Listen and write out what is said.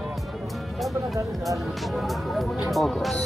August.